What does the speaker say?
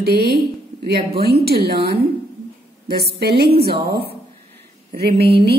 Today we are going to learn the spellings of remaining.